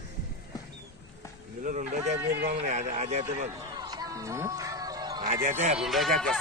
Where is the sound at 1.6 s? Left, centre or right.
Right.